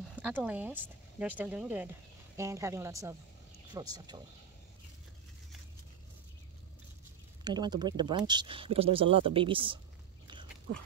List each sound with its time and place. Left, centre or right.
0.1 s speech: centre
7.4 s speech: centre
10.7 s speech: right